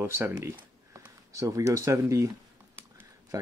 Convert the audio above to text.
Of 70. So if we go 70, in fact,